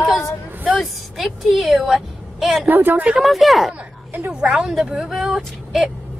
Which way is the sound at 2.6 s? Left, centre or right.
Right.